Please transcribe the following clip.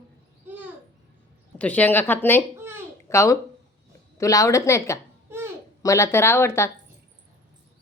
तू शेंगा खात नाही? काहून? तुला आवडत नाहीत का? मला तर आवडतात.